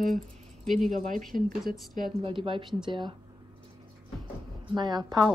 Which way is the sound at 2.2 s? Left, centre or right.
Right.